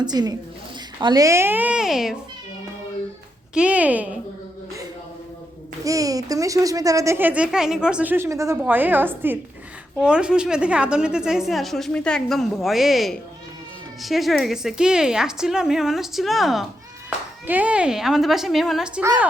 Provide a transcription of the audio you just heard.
চিনি। অলেফ, কে কি তুমি সুস্মিতারা দেখে যে কাহিনী করছো, সুস্মিতা তো ভয়ে অস্থির। ওর সুস্মিতা দেখে আদর নিতে চাইছে, আর সুস্মিতা একদম ভয়ে শেষ হয়ে গেছে। কে আসছিল? মেহমান আসছিল? কে আমাদের বাসায় মেহমান আসছিল?